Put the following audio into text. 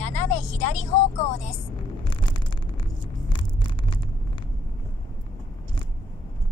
斜め左方向です。